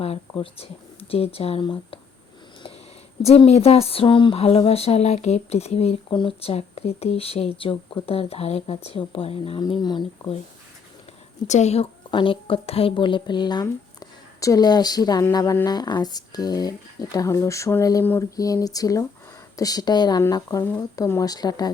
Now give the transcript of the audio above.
পার করছে যে যার মতো। যে মেধা, শ্রম, ভালোবাসা লাগে, পৃথিবীর কোনো চাকরিতেই সেই যোগ্যতার ধারে কাছেও পড়ে না, আমি মনে করি। যাই হোক, অনেক কথাই বলে ফেললাম, চলে আসি রান্না বান্নায়। আজকে এটা হলো সোনালি মুরগি এনেছিল, তো সেটাই রান্না করব। তো মশলাটা।